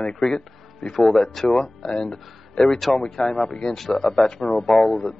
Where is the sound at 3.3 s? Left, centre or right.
Centre.